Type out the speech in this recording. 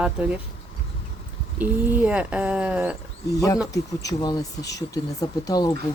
І як ти почувалася, що ти не запитала у